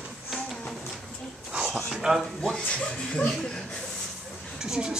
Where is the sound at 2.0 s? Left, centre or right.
Centre.